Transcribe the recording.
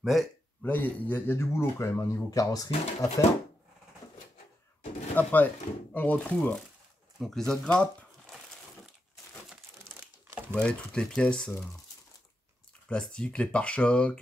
Mais là, il y a du boulot quand même, au niveau carrosserie à faire. Après, on retrouve donc les autres grappes. Vous voyez, toutes les pièces plastiques, les pare-chocs.